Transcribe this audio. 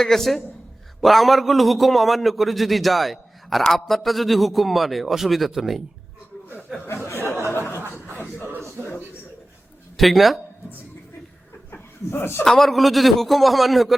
গেছে। আমারগুলো হুকুম অমান্য করে যদি যায় আর আপনারটা যদি হুকুম মানে, অসুবিধা তো নেই, ঠিক না? আমারগুলো যদি হুকুম অমান্য করে।